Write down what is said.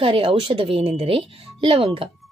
ಔಷಧವೇನೆಂದರೆ ಲವಂಗ.